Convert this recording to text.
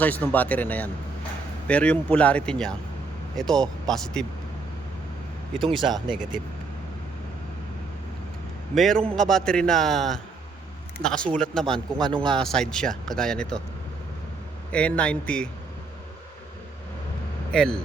Size ng battery na yan. Pero yung polarity niya, ito positive. Itong isa negative. Merong mga battery na nakasulat naman kung anong side siya, kagaya nito. N90 L.